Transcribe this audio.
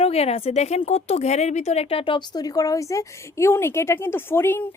ঘের আছে। দেখেন কত ঘেরের ভিতর একটা টপস তৈরি করা হয়েছে, ইউনিক। এটা কিন্তু ফরিন।